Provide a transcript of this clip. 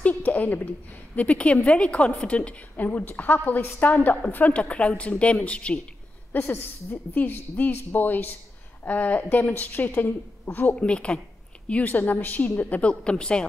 Speak to anybody. They became very confident and would happily stand up in front of crowds and demonstrate. This is these boys demonstrating rope making using a machine that they built themselves.